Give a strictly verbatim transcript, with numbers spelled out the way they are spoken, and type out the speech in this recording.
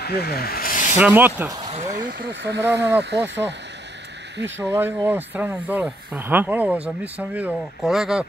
Sramota. Ja jutro sam rano na posao išao ovaj, ovom stranom dole. Aha. Kolovozom nisam video. Kolega.